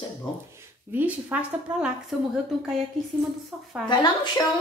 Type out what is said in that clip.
É bom. Vixe, afasta pra lá, que se eu morrer eu tenho que cair aqui em cima do sofá. Cai lá no chão.